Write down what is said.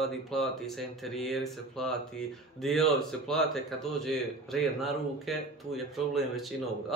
Plati se, interijeri se plati, dijelovi se plate, kad dođe red na ruke, tu je problem većinom.